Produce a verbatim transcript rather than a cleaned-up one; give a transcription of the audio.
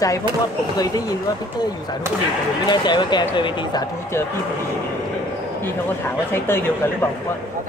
ใจเพราะว่าผมเคยได้ยินว่าพี่เต้ยอยู่สาธุประดิษฐ์แต่ผมไม่แน่ใจว่าแกเคยไปตีสาธุเจอพี่พอดี พี่เขาก็ถามว่าใช่เต้ยเดียวกันหรือเปล่าผมว่า